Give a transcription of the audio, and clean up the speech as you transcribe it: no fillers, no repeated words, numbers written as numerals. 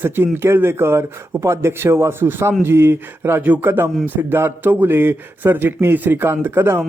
सचिन केळवेकर, उपाध्यक्ष वासू सामजी, राजू कदम, सिद्धार्थ चौगुले, सरचिटणीस श्रीकांत कदम.